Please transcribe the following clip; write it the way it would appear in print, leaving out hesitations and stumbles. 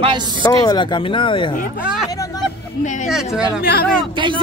Toda la caminada, hija. Me.